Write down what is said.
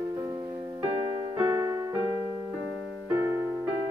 (no speech)